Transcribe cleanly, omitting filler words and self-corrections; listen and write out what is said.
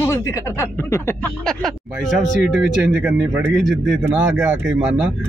भाई साहब सीट भी चेंज करनी पड़ेगी, जिद्दी इतना आगे आके ही माना।